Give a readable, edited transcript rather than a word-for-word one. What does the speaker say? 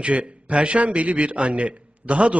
Önce Perşembeli bir anne, daha